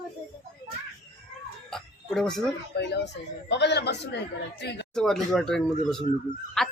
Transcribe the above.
कुठे बसायचं? पहिलं बसायचं बाबा, त्याला बसून नाही करत. कसं वाटलं तुला ट्रेनमध्ये बसून?